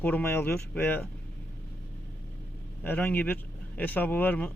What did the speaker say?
Korumaya alıyor veya herhangi bir hesabı var mı?